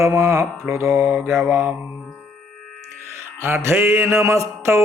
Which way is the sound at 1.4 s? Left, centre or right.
Right.